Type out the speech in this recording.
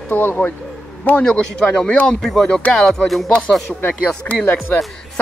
Hogy van jogosítványom, Jampi vagyok, állat vagyunk, baszassuk neki a Skrillexre.